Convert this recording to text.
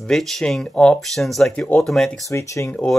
Switching options like the automatic switching or